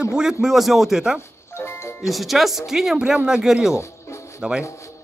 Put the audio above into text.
Будет, мы возьмем вот это. И сейчас кинем прям на гориллу. Давай.